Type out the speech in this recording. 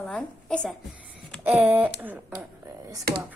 Falan. Neyse. Squab.